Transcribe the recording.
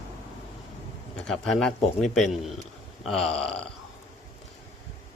นะครับพระนาคปกนี่เป็น